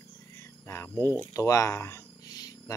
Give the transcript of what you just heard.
Naaic muqv dongh waac